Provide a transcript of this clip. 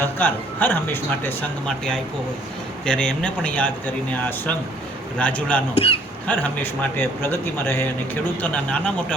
સહકાર હર હંમેશ માટે સંઘ માટે આપ્યો હોય ત્યારે એમને પણ યાદ કરીને આ સંઘ રાજુલાનો હર હંમેશ માટે પ્રગતિમાં રહે અને ખેડૂતોના નાના મોટા.